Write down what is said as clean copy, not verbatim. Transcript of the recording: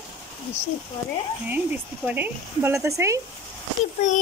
বৃষ্টি পড়ে। হ্যাঁ, বৃষ্টি পড়ে। বলো তো সেই।